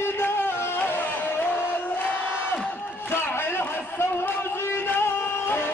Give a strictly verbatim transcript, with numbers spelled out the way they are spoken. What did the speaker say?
شعلها الثورة وجينا.